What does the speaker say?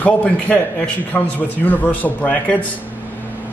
Kolpin kit actually comes with universal brackets.